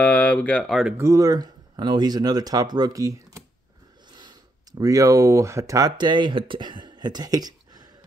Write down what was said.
We got Arda Güler. I know he's another top rookie. Rio Hatate. Hatate.